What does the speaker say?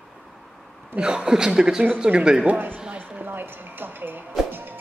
이거 좀 되게 충격적인데 이거? Rice nice and light and fluffy.